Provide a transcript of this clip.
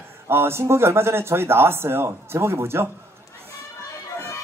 신곡이 얼마 전에 저희 나왔어요. 제목이 뭐죠?